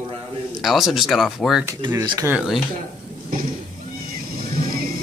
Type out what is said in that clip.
I also just got off work, and it is currently